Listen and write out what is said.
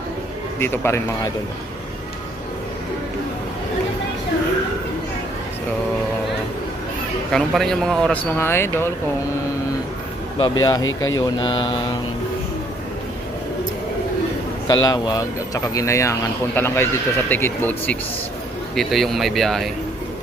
Dito pa rin mga idol. So, ganun pa rin yung mga oras mga idol kung babiyahe kayo ng Calauag at saka Guinayangan, punta lang kayo dito sa Ticket Boat 6. Dito yung may biyahe.